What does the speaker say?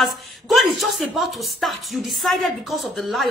God is just about to start. You decided because of the lie.